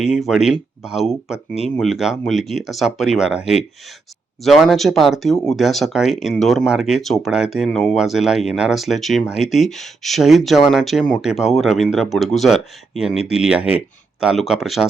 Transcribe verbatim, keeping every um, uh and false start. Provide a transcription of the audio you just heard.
वडील, भाऊ, पत्नी, मुलगा, मुलगी असा परिवार आहे. जवानाचे पार्थिव उद्या सकाळी इंदोर मार्गे चोपडा येथे नऊ वाजेला येणार असल्याची माहिती शहीद जवानाचे मोठे भाऊ रवींद्र बुडगुजर यांनी दिली आहे. तालुका प्रशासन.